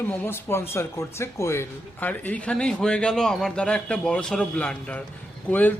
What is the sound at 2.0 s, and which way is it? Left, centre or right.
A man's voice, left.